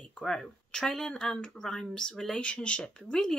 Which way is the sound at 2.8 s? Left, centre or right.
Left.